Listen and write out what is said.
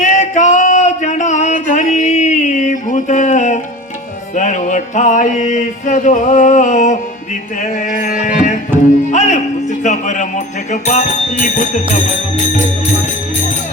एका जनार्दनी भूत सर्व ठाई सदो दिते. अरे भूत जबर मोठे ग बाई, भूत जबर मोठे ग बाई.